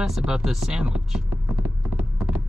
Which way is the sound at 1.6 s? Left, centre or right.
Right.